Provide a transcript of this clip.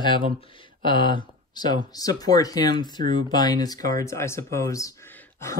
Have them. So support him through buying his cards, I suppose.